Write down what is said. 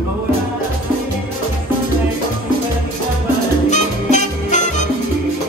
(no speech)